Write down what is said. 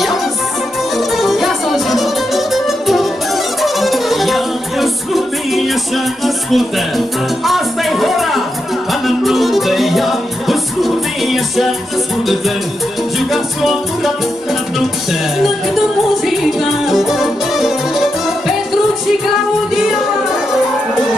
Ia să auzim! Ia lume așa ascultă, asta-i hora! Ca la nuntă, ia lume așa ascultă, juca sora la nuntă. Cântă muzica pentru și Claudia.